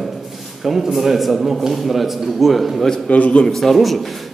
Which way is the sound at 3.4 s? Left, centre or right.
Centre.